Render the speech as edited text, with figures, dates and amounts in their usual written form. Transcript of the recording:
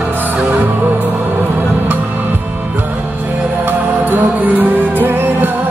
언제라도 그대가.